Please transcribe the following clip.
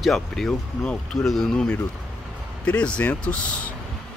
De Abreu, na altura do número 300.